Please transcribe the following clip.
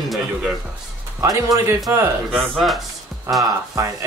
No, you'll go first. I didn't want to go first. You're going first. Ah, fine.